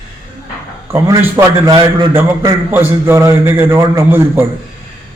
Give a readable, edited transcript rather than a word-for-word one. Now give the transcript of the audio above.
Communist party నాయకుడు democratic process ద్వారా ఎన్నికైన వాడు నంబూదిరిపాడు.